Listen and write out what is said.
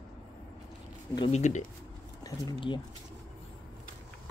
Lebih gede dari Lugia.